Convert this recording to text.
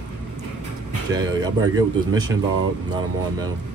Yeah, y'all better get with this mission, dog. Not more, man.